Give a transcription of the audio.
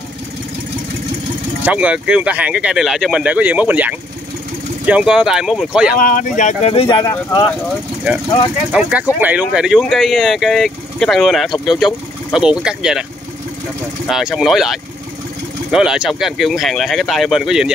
Xong rồi kêu người ta hàng cái cây này lại cho mình để có gì mốt mình dặn. Chứ không có tay mốt mình khó dặn. Đi giờ nè. Dạ. Không cắt khúc này luôn thầy, nó vướng cái tăng ưa nè, thụt vô chúng, phải buộc cái cắt về nè. À, xong rồi nói lại. Nói lại xong cái anh kêu cũng hàng lại hai cái tay hai bên có gì anh.